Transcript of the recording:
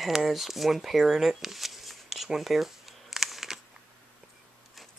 Has one pair in it, just one pair.